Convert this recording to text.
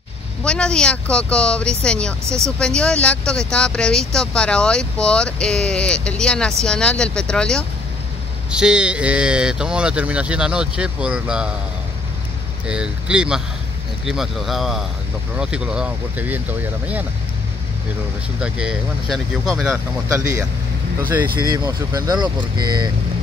Buenos días, Coco Briceño. Se suspendió el acto que estaba previsto para hoy por el Día Nacional del Petróleo. Sí, tomamos la terminación anoche por el clima. El clima los daba, los pronósticos los daban fuerte viento hoy a la mañana. Pero resulta que, bueno, se han equivocado, mirá cómo está el día. Entonces decidimos suspenderlo porque